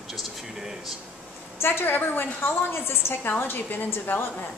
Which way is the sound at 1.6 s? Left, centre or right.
Left.